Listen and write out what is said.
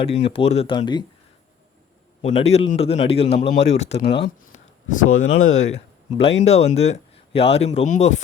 நீங்கள் போகிறத தாண்டி ஒரு நடிகர்ன்றது நடிகர் நம்மளை மாதிரி ஒருத்தங்க தான். ஸோ அதனால் பிளைண்டாக வந்து யாரையும் ரொம்ப.